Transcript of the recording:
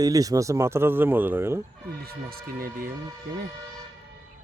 ইলিশ মাছের মাথাটা তো মজা লাগে না? ইলিশ মাছ কিনে দিয়ে কিনে।